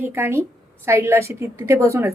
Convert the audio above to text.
ठिकाणी साईडला अशी तिथे बसूनच.